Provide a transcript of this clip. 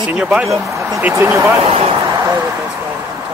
It's in your Bible. It's in your Bible.